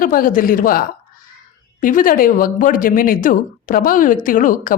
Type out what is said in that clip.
ಭಾಗದಲ್ಲಿರುವ ವಿವಿಧೆಡೆ ವಕ್ಫ್ ಬೋರ್ಡ್ ಜಮೀನಿದ್ದು, ಪ್ರಭಾವಿ ವ್ಯಕ್ತಿಗಳು.